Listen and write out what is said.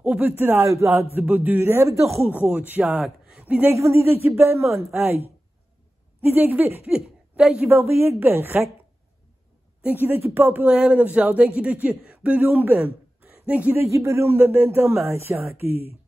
Op een trui laten borduren. Heb ik toch goed gehoord, Sjaak? Wie denk je van niet dat je bent, man? Hey. Wie denk je, weet je wel wie ik ben, gek? Denk je dat je populair bent of zo? Denk je dat je beroemd bent? Denk je dat je beroemder bent dan mij, Sjaakie?